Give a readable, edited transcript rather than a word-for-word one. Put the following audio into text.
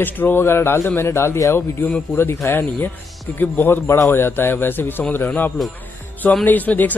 स्ट्रो वगैरह डाल दे, मैंने डाल दिया है, वो वीडियो में पूरा दिखाया नहीं है क्योंकि बहुत बड़ा हो जाता है, वैसे भी समझ रहे हो ना आप लोग। सो हमने इसमें देख।